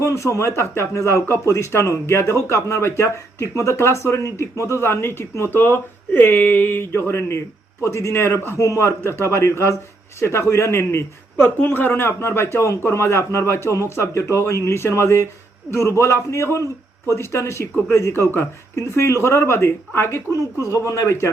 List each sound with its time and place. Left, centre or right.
0.0 s a man's voice: left
8.5 s a man's voice: left
20.7 s speech: left